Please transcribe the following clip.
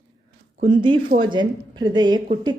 കുന്തിഭോജൻ ഭൃതയെ.